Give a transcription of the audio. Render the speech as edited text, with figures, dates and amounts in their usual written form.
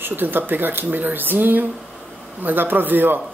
Deixa eu tentar pegar aqui melhorzinho, mas dá pra ver, ó.